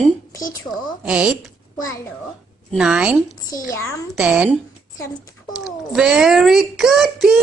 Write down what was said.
7, 8, 8, 9, 9, 10. 10. Very good.